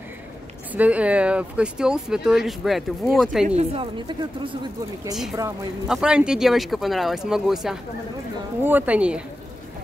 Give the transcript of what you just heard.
В костел Святой Эльжбеты. Вот они. Сказала, мне так этот розовый домик, и они брамой. А правильно, тебе девочка понравилась, Магуся. Вот они.